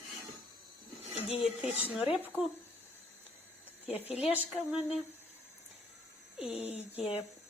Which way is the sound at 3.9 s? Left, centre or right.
Left.